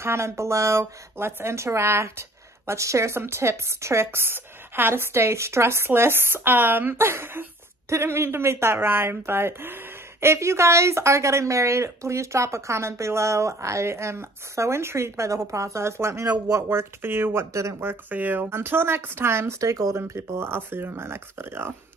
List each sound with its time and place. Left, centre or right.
0.0 s speech: right
16.3 s speech: right
16.6 s speech: right